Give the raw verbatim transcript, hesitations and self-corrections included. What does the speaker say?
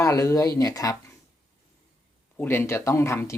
เลื้อยเนี่ยครับ ผู้เรียนจะต้องทำจ